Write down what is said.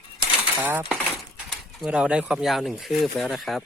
ครับ เมื่อเราได้ความยาว1คืบแล้วนะครับ